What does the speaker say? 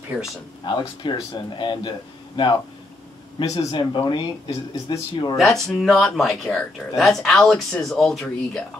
Pearson. Alex Pearson. And now, Mrs. Zamboni, is this your... That's not my character. That's Alex's alter ego.